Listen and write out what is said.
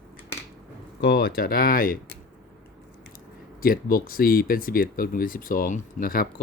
ก็จะได้7บวก4เป็น11บวก1เป็น12นะครับ